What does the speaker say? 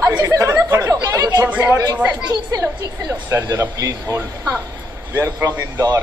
अच्छे से लो ना फोटो। ठीक से लो, ठीक से लो। सर जरा प्लीज होल्ड। हाँ। We are from Indore.